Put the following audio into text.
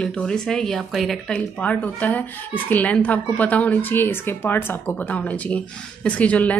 Clitoris है ये आपका इरेक्टाइल पार्ट होता है। इसकी लेंथ आपको पता होनी चाहिए, इसके पार्ट्स आपको पता होने चाहिए। इसकी जो लेंथ।